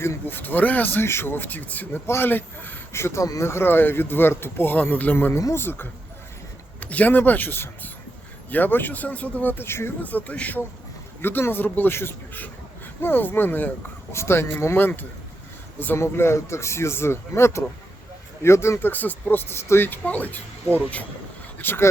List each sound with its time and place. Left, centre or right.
0.0 s speech: left
10.0 s speech: left
11.2 s speech: left
18.9 s speech: left
21.6 s speech: left